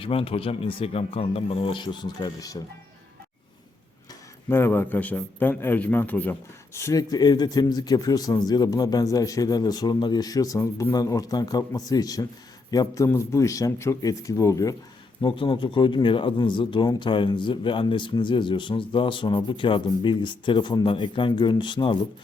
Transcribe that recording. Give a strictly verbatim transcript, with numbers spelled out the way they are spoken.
Ercüment Hocam Instagram kanalından bana ulaşıyorsunuz kardeşlerim. Merhaba arkadaşlar, ben Ercüment Hocam. Sürekli evde temizlik yapıyorsanız ya da buna benzer şeylerle sorunlar yaşıyorsanız bunların ortadan kalkması için yaptığımız bu işlem çok etkili oluyor. Nokta nokta koyduğum yere adınızı, doğum tarihinizi ve anne isminizi yazıyorsunuz. Daha sonra bu kağıdın bilgisi telefondan ekran görüntüsünü alıp